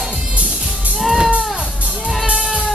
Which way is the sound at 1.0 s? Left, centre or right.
Centre.